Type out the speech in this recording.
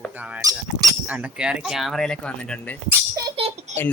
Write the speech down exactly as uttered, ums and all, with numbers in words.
കൂട്ടമായിട്ട് കണ്ട കയറി ക്യാമറയിലൊക്കെ വന്നിട്ടുണ്ട്. എന്റെ.